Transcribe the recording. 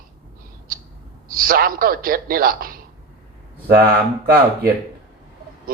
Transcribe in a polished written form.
397 นี่ล่ะ 397